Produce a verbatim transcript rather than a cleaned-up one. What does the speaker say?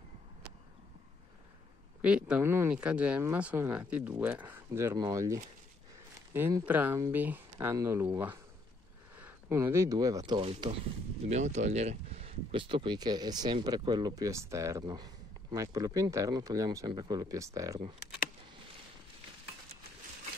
Qui da un'unica gemma sono nati due germogli, entrambi hanno l'uva. Uno dei due va tolto. Dobbiamo togliere questo qui che è sempre quello più esterno, ma è quello più interno, togliamo sempre quello più esterno.